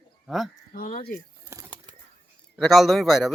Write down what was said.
হ্যাঁ? এটা কালদমি পায়রা।